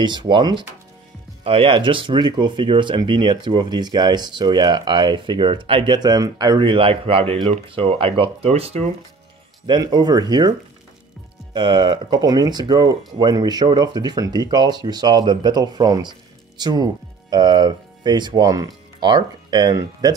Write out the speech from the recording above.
Phase 1. Yeah, just really cool figures, and Beanie had two of these guys, so yeah, I figured I get them. I really like how they look, so I got those two. Then over here, a couple minutes ago, when we showed off the different decals, you saw the Battlefront 2 Phase 1 arc, and that